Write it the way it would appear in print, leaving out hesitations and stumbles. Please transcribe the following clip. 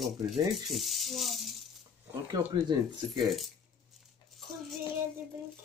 Um presente? Qual que é o presente que você quer? Cozinha de brinquedo.